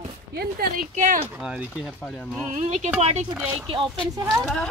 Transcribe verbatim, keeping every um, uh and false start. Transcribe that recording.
Jenter, ikke. Nei, det er ikke helt ferdig ennå. Mm, ikke ferdig, for det er ikke åpen, se her.